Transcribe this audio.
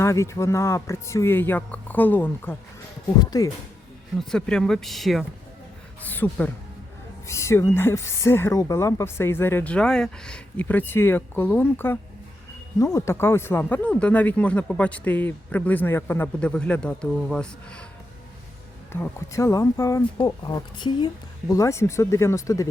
Навіть вона працює як колонка. Ух ти! Ну це прям вообще супер. Все робить, лампа все і заряджає, і працює як колонка. Ну, от така ось лампа. Ну, да навіть можна побачити і приблизно, як вона буде виглядати у вас. Так, оця лампа по акції була 799.